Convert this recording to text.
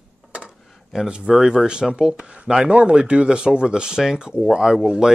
And it's very, very simple. Now, I normally do this over the sink, or I will lay